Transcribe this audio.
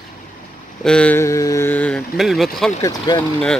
من المدخل كتبان.